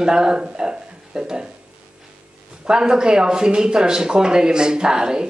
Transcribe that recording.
Aspetta. Quando che ho finito la seconda elementare,